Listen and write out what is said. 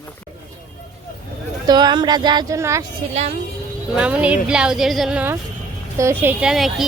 তো আমরা যার জন্য আসছিলাম মামুনির ব্লাউজের জন্য, তো সেটা নাকি।